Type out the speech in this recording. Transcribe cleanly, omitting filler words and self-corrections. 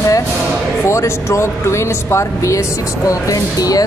है 4 stroke twin spark BS6 Konkan TS।